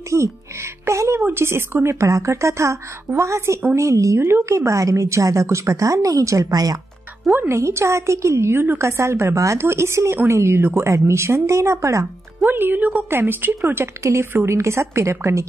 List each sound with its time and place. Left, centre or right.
0.1 s a woman's voice: right
7.2 s a woman's voice: right
12.4 s a woman's voice: right